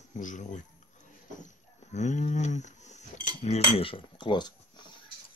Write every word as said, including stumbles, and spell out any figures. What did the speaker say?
Жировой. М-м-м. Нежнейшая. Класс.